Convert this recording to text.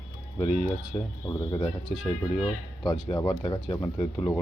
বেরিয়ে যাচ্ছে, আপনাদেরকে দেখাচ্ছি সেই ভিডিও। তো আজকে আবার দেখাচ্ছি আপনাদের।